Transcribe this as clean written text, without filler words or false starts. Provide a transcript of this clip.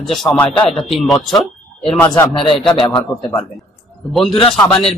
যে সময়টা, এটা 3 বছর, এর মাঝে আপনারা এটা ব্যবহার করতে পারবেন। বন্ধুরা, সাবানের